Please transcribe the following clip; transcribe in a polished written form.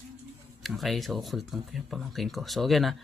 Okay, so kulit ng pamangkin ko. So again,